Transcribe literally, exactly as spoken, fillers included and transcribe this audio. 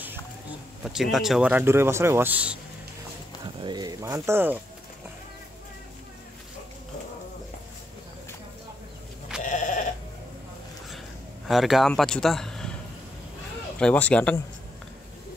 Pecinta Jawa Randu rewos-rewos. Mantep. Harga empat juta. Rewos ganteng.